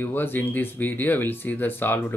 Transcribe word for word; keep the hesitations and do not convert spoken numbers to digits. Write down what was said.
Viewers, in this video we will see the solved.